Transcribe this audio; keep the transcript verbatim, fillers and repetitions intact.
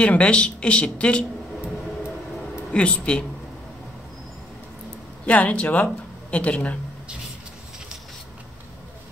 yirmi beş eşittir yüz pi. Yani cevap Edirne.